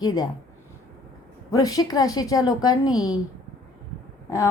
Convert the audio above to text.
द्या. वृश्चिक राशीच्या लोकांनी.